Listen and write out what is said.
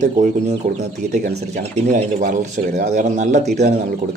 കോഴിക്കുഞ്ഞുങ്ങൾക്ക് കൊടുക്കുന്ന തീറ്റയ്ക്കനുസരിച്ചാണ് പിന്നീട് അതിന്റെ വളർച്ച വരിക. അത് കാരണം നല്ല തീറ്റ തന്നെ നമ്മൾ കൊടുക്കുക.